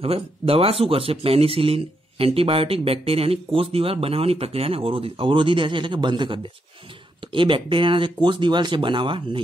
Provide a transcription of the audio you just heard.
હવે દવા શું કરશે? પેનિસિલિન એન્ટીબાયોટિક બેક્ટેરિયાની કોષ દિવાલ બનાવવાની પ્રક્રિયાને અવરોધી દે છે, એટલે કે બંધ કરી દે છે. તો એ બેક્ટેરિયાના જે કોષ દિવાલ છે બનાવવા નહીં.